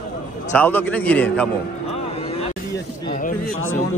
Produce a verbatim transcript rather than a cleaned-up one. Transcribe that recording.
Savdo кунед, гирен, тамом.